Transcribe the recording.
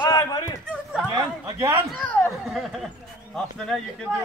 Bye, Marin. Again? Again? After that you can do.